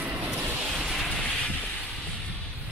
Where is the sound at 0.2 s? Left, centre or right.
Right.